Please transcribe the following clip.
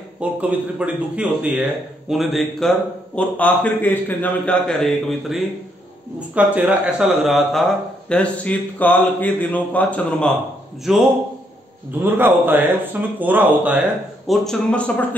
और कवित्री बड़ी दुखी होती है उन्हें देखकर। और आखिर के स्टेंजा में क्या कह रही है कवित्री, उसका चेहरा ऐसा लग रहा था जैसे शीतकाल के दिनों का चंद्रमा जो धुंधला होता है, उस समय कोहरा होता है और चंद्रमा स्पष्ट।